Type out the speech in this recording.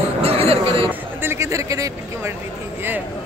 दिल की धड़कनें, दिल की धड़कनें इनकी बढ़ रही थी ये।